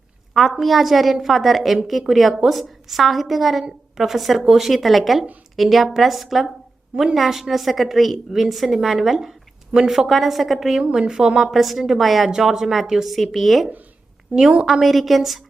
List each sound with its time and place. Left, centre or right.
0.6 s a woman's voice: centre
6.9 s a woman's voice: centre
10.8 s a woman's voice: right
11.5 s a woman's voice: centre
13.1 s a woman's voice: centre
14.3 s a woman's voice: right
14.7 s a woman's voice: centre